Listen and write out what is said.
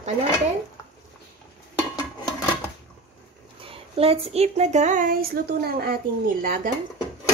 Pa natin. Let's eat na guys! Luto na ang ating nilagang.